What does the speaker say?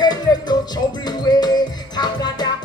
Tell them no trouble way. I got.